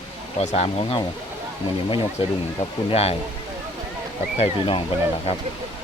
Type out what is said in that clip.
ป.3ของเฮามื้อนี้มายกสะดุ้งกับคุณยาย กับไทยพี่น้องเพิ่นนั่นล่ะครับ